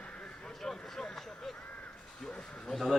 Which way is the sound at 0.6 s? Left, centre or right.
Centre.